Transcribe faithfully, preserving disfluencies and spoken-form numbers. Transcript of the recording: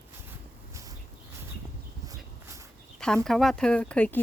ถามเขาว่าเธอเคยกิน